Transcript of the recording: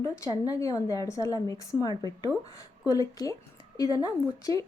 ಚೆನ್ನಾಗಿ ಒಂದೆರಡು ಸಲ ಮಿಕ್ಸ್ ಮಾಡಿಬಿಟ್ಟು ಕುಲುಕಿ ಇದನ್ನು ಮುಚ್ಚಿ.